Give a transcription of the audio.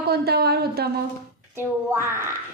कोणता वार होता मग? तेव्हा.